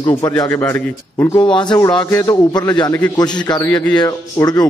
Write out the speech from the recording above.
ऊपर जाके बैठ गई। उनको वहां से उड़ा के तो ऊपर ले जाने की कोशिश कर रही है कि ये उड़ के।